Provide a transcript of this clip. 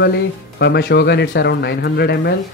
For my Shogun it's around 900 ml.